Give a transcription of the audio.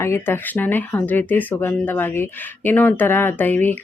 ಆಗಿದ ತಕ್ಷಣವೇ ಒಂದು ರೀತಿ ಸುಗಂಧವಾಗಿ ಏನೋ ಒಂಥರ ದೈವಿಕ.